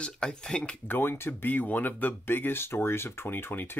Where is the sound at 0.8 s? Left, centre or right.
Left.